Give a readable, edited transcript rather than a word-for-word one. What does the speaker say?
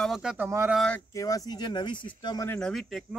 આ વખત અમારા કેવાસી જે નવી સિસ્ટમ અને નવી ટેકનો.